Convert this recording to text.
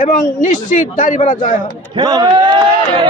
এবং নিশ্চিত দাঁড়িপাল্লা জয় হবে।